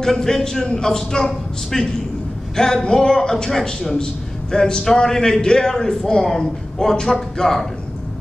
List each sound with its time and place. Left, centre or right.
0.0 s a man's voice: centre